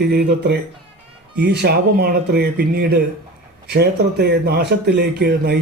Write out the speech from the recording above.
ചെയ്തത്രേ. ഈ ശാപമാണത്രേ പിന്നീട് ക്ഷേത്രത്തെ നാശത്തിലേക്ക്.